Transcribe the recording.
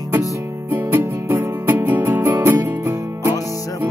As 'n.